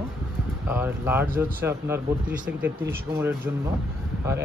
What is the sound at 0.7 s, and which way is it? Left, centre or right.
Speech, centre.